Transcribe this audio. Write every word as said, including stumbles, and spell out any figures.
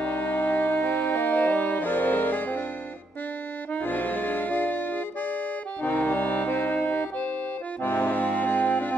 (no speech)